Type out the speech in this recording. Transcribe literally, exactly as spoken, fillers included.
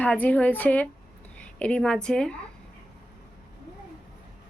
হাজির হয়েছে এরই মাঝে।